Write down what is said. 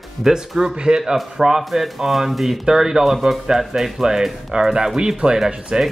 This group hit a profit on the $30 book that they played, or that we played, I should say.